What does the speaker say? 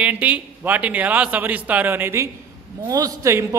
ఏంటి, వాటిని ఎలా సవరిస్తారు అనేది మోస్ట్ ఇంపార్టెంట్.